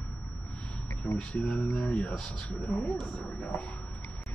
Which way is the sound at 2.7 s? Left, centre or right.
Left.